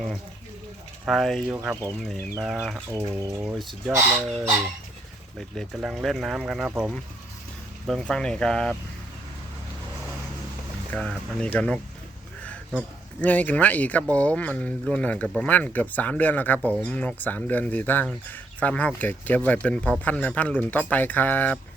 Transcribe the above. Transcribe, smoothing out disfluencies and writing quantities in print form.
ไทยอยู่ครับผมนี่มาโอ้ยสุดยอดเลย เด็กๆกำลังเล่นน้ำกันนะผม เบิ่งฟังนี่ครับ ครับอันนี้ก็นกใหญ่ขึ้นมาอีกครับผมมันรุ่นนั้นก็ประมาณเกือบ3 เดือนแล้วครับผมนก3 เดือนที่ทางฟาร์มเฮาเก็บไว้เป็นพ่อพันธุ์แม่พันธุ์รุ่นต่อไปครับ